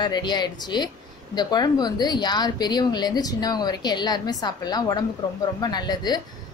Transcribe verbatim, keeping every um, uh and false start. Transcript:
Ready ஆயிடுச்சு. இந்த குழம்பு வந்து யார் பெரியவங்கலேருந்து சின்னவங்க வரைக்கும் எல்லாருமே சாப்பிட்லாம். உடம்புக்கு ரொம்ப ரொம்ப நல்லது.